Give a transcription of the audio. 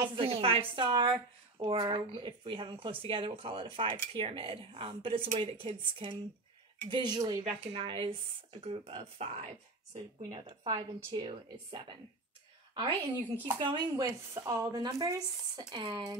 This is like a 5-star, or if we have them close together, we'll call it a 5 pyramid. But it's a way that kids can visually recognize a group of 5. So we know that 5 and 2 is 7. All right, and you can keep going with all the numbers, and